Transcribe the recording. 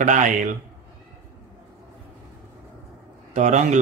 પકડાયેલ તરંગ.